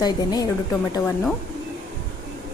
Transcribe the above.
ಇದ್ದೇನೆ 2 ಟೊಮೆಟೊವನ್ನು.